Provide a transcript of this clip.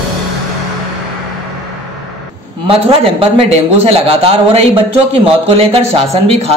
मथुरा जनपद में डेंगू से लगातार हो रही बच्चों की मौत को लेकर शासन भी।